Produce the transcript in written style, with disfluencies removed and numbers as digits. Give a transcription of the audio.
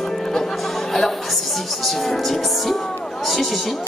Bon. Alors, ah, si, si, si, je vous le dis, si, si, si, si.